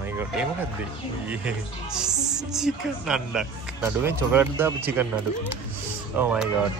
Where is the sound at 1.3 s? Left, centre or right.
Centre.